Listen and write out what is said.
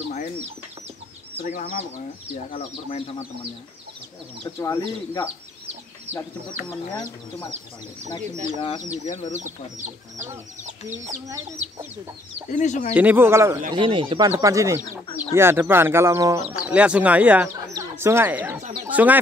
Bermain sering lama pokoknya ya kalau bermain sama temannya. Kecuali nggak dijemput temennya, cuma naik sendirian baru cepat. Kalau di sungai itu. Ini sungai. Ini Bu, kalau sini depan sini. Iya, depan kalau mau lihat sungai ya. Sungai.